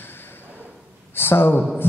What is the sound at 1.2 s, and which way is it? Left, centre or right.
Speech, left.